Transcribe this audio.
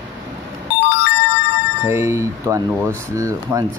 可以短螺丝换。